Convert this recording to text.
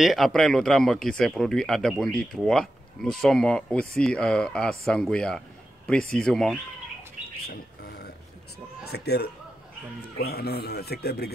Et après le drame qui s'est produit à Dabondy 3, nous sommes aussi à Sangoya, précisément. Secteur, non, secteur.